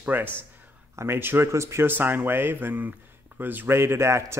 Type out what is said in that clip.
Express. I made sure it was pure sine wave and it was rated at